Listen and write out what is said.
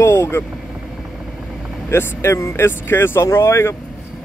กับ SMSK 200 ครับ